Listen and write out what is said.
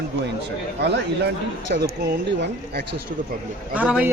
Go inside. అలా ఇలాంటి చదువు only one access to the public.